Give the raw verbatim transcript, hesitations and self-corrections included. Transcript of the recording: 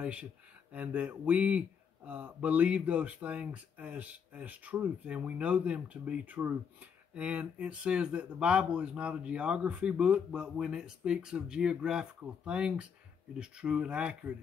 And that we uh, believe those things as, as truth, and we know them to be true. And it says that the Bible is not a geography book, but when it speaks of geographical things, it is true and accurate.